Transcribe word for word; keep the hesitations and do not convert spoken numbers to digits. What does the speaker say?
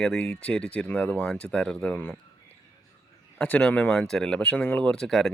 അത് ഈച്ചരിച്ചിരുന്ന് അത് വാങ്ങിച്ച് തരരുതെന്നും അച്ഛനും അമ്മയും വാങ്ങിച്ചു തരില്ല. പക്ഷേ നിങ്ങൾ കുറച്ച് കരഞ്ഞു.